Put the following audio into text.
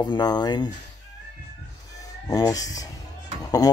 9, almost.